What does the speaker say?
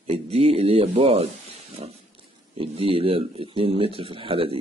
ال D اللي هي بعد، ال D اللي هي 2 متر في الحالة دي.